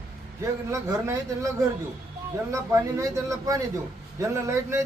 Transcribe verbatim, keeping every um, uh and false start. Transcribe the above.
ज्यांना घर नाही त्यांना घर देऊ, ज्यांना पाणी नाही त्यांना पाणी देऊ, ज्यांना लाईट नाही.